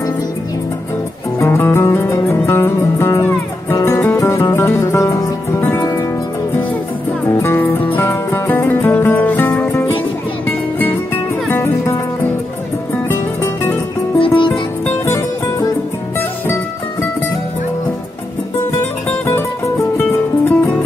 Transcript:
(no speech)